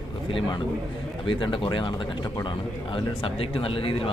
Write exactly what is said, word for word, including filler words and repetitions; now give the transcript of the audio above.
ഫിലിമാണ്. അഭിജിത്തേട്ടന്റെ കുറേ നാളത്തെ കഷ്ടപ്പാടാണ്. അതിന്റെ ഒരു സബ്ജക്റ്റ് നല്ല രീതിയിൽ.